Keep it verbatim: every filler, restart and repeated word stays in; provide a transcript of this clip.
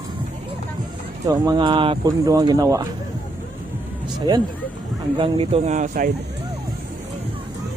Ito, mga kundo ang ginawa. So ayan, hanggang dito nga side.